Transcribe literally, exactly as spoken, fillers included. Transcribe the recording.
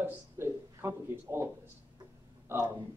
That complicates all of this. Um,